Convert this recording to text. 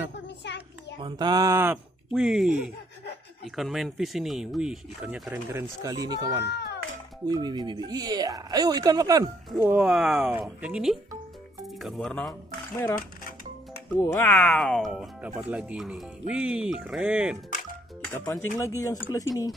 Mantap. Wih, ikan manfish ini. Wih, ikannya keren-keren sekali ini kawan. Wih, wih, wih, wih. Iya, ayo ikan makan. Wow, yang ini ikan warna merah. Wow, dapat lagi ini. Wih, keren. Kita pancing lagi yang sebelah sini.